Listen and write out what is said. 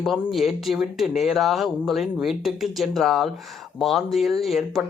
தீபம் ஏற்றிவிட்டு நேராக உங்களின் வீட்டுக்கு சென்றால் மாந்தியில் ஏற்பட்ட.